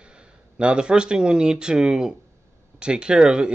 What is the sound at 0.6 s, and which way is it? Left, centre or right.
Speech, centre.